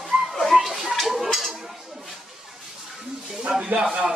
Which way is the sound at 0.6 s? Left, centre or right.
Centre.